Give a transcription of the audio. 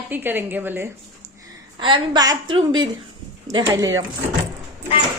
Party करेंगे বলে। আর আমি বাথরুম भी দেখাইলাম।